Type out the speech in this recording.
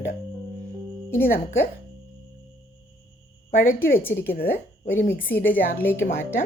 ഇനി നമുക്ക് വഴറ്റി വെച്ചിരിക്കുന്നത് ഒരു മിക്സിയുടെ ജാറിലേക്ക് മാറ്റാം.